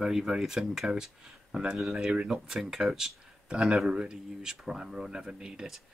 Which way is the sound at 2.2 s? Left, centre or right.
Centre.